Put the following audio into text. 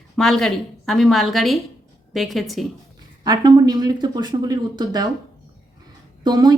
মালগাড়ি, আমি মালগাড়ি দেখেছি। 8 নম্বর, নিম্নলিখিত প্রশ্নগুলির উত্তর দাও। তমই।